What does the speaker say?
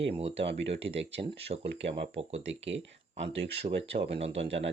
এই মুহূর্তে আমার ভিডিওটি দেখছেন সকলকে আমার পক্ষ থেকে আন্তরিক শুভেচ্ছা অভিনন্দন জানাচ্ছি।